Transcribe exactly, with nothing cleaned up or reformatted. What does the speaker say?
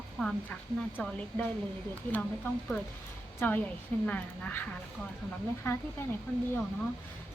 ความจากหน้าจอเล็กได้เลย โดยที่เราไม่ต้องเปิดจอใหญ่ขึ้นมานะคะ แล้วก็สำหรับแม่ค้าที่ไปไหนคนเดียวเนาะ